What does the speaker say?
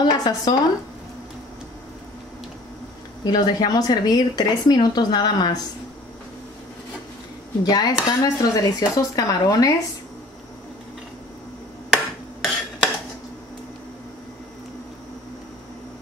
La sazón y los dejamos hervir 3 minutos nada más. Ya están nuestros deliciosos camarones.